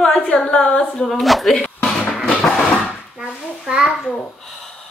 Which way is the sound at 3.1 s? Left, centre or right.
Centre.